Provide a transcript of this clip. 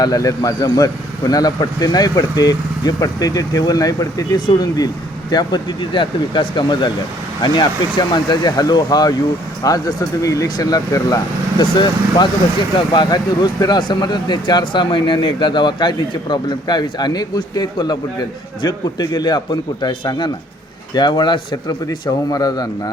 आल्यात. माझं मत कोणाला पटते नाही पडते, जे पटते ते ठेवल, नाही पडते ते सोडून देईल. त्या पद्धतीचे आता विकास कामं झाले आणि अपेक्षा माणसाचे हॅलो हा यू. आज जसं तुम्ही इलेक्शनला फिरला तसं 5 वर्षे बागात रोज फिरा असं म्हणत नाही. 4-6 महिन्याने एकदा जावा, काय त्यांचे प्रॉब्लेम, काय विषय, अनेक गोष्टी आहेत कोल्हापूर जिल्ह्यात. जग कुठे गेले, आपण कुठं आहे, सांगा ना. त्यावेळा छत्रपती शाहू महाराजांना.